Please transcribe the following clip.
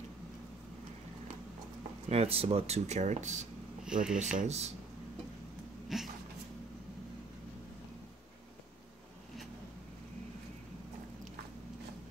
That's about 2 carats, regular size.